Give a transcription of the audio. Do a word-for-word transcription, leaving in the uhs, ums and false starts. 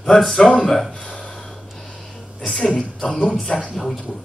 But some, they say we don't know exactly how it works.